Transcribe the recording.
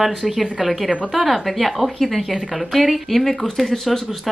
Άλλος έχει έρθει καλοκαίρι από τώρα. Παιδιά, όχι, δεν έχει έρθει καλοκαίρι. Είμαι 24 ώρες 24